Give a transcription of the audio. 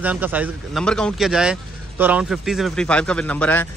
है, उनका size number count किया जाए तो अराउंड 50 से 55 का नंबर है।